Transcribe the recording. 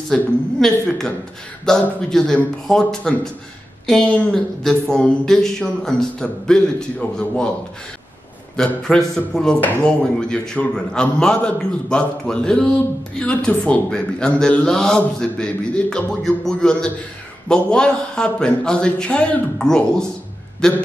Significant, that which is important in the foundation and stability of the world. The principle of growing with your children. A mother gives birth to a little beautiful baby and they love the baby. They kabuju buju and they, but what happened as a child grows, the